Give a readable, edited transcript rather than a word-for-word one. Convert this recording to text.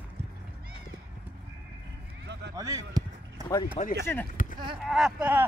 Ali. Hadi hadi. Şimdi. Ah be.